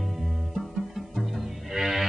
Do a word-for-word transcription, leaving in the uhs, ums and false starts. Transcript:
(no speech)